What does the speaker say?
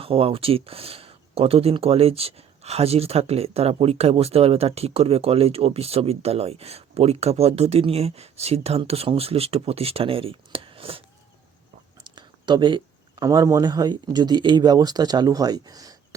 হওয়া উচিত। কতদিন কলেজ হাজির থাকলে তারা পরীক্ষায় বসতে পারবে, তা ঠিক করবে কলেজ ও বিশ্ববিদ্যালয়। পরীক্ষা পদ্ধতি নিয়ে সিদ্ধান্ত সংশ্লিষ্ট প্রতিষ্ঠানেরই। তবে আমার মনে হয়, যদি এই ব্যবস্থা চালু হয়।